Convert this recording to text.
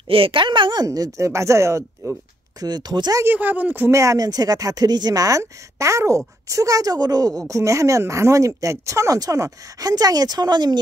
예, 깔망은 맞아요. 그 도자기 화분 구매하면 제가 다 드리지만 따로 추가적으로 구매하면 10,000원이, 1,000원, 1,000원. 한 장에 1,000원입니다.